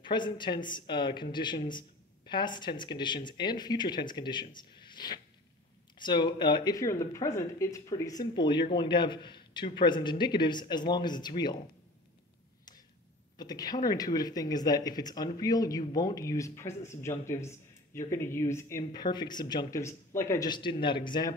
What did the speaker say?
Present tense conditions, past tense conditions, and future tense conditions. So if you're in the present, it's pretty simple. You're going to have two present indicatives as long as it's real. But the counterintuitive thing is that if it's unreal, you won't use present subjunctives. You're going to use imperfect subjunctives like I just did in that example.